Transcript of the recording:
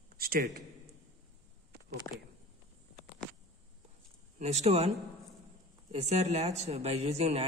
State. Okay. Next one, SR latch by using.